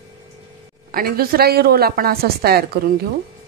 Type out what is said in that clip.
आणि दुसराही रोल आपण असाच तयार करून घेऊ.